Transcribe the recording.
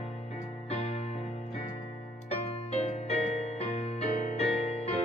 (no speech)